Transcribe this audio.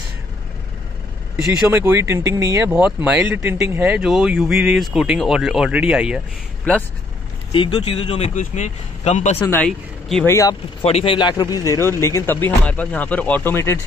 शीशों में कोई टिंटिंग नहीं है, बहुत माइल्ड टिंटिंग है जो UV rays coating already आई है। प्लस एक दो चीज़ें जो मेरे को इसमें कम पसंद आई कि भाई आप 45 लाख रुपीज़ दे रहे हो, लेकिन तब भी हमारे पास यहाँ पर ऑटोमेटेड।